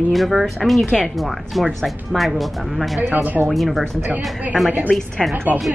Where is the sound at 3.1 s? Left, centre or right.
Right.